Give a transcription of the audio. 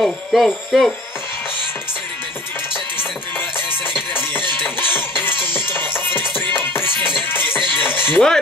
Go, go, go. What?